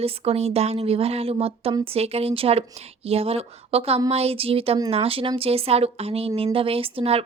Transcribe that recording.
తెలుసుకొని దాని వివరాలు మొత్తం సేకరించాడు. ఎవరు ఒక అమ్మాయి జీవితం నాశనం చేశాడు అని నింద వేస్తున్నారు.